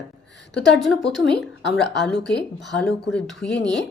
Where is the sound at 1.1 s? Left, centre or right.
Centre.